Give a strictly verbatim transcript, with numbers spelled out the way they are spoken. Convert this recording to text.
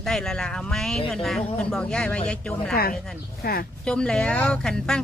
ได้ละล่ะเอาไหมเพิ่นว่าเพิ่นบอกยายว่าอย่าจมหลายท่าน ค่ะ จมแล้วคันฟัง